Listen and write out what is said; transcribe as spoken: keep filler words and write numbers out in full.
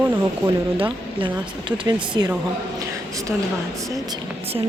Червоного кольору, да, для нас, а тут він сірого. сто двадцять. Це.